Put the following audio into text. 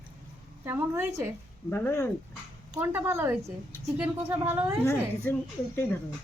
কেমন হয়েছে? ভালো হয়েছে। কোনটা ভালো হয়েছে? চিকেন কষা ভালো হয়েছে? হ্যাঁ, চিকেন এইটাই ভালো।